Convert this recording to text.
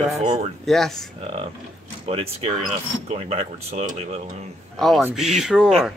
Forward. Yes. But it's scary enough going backwards slowly, let alone Oh, I'm speed. Sure.